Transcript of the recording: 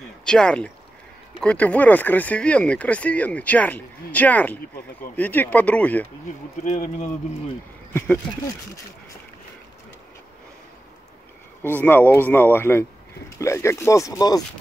Чарли, какой ты вырос красивенный, красивенный. Чарли, Чарли, иди к подруге. Иди, с бультерьерами надо дружить. Узнала, узнала, глянь. Глянь, как нос в нос.